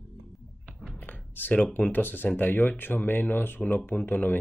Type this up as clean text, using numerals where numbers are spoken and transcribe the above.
0.68 menos 1.95.